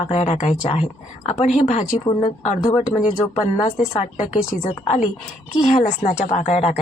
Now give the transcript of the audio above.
पाकळ्या टाकायच्या आहेत. आपण हे भाजी पूर्ण अर्धवट म्हणजे जो 50 ते 60% शिजत आली की ह्या लसणाच्या पाकळ्या टाकायच्या.